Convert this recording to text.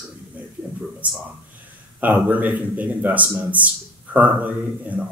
We need to make improvements on. We're making big investments currently in